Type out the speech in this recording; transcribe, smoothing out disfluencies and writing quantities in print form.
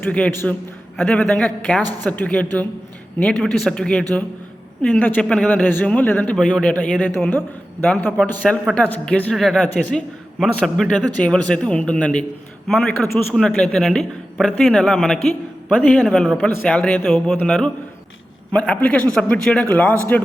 Certificates, అదేవిధంగా caste certificate, nativity certificate, ఇందాక చెప్పాను కదా రెజ్యూమ్ లేదంటే బయోడేటా ఏదైతే ఉందో దాంతోపాటు self attach gazetted attach చేసి మనం సబ్మిట్ అయితే చేయవలసి అయితే ఉంటుందండి. మనం ఇక్కడ చూసుకున్నట్లయితేనండి ప్రతి నెల మనకి 15,000 రూపాయల శాలరీ అయితే ఇవ్వబోతున్నారు. మరి అప్లికేషన్ సబ్మిట్ చేయడానికి లాస్ట్ డేట్.